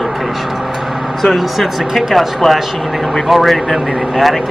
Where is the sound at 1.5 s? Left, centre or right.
Centre.